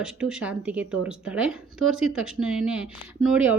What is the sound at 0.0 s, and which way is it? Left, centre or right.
Speech, centre.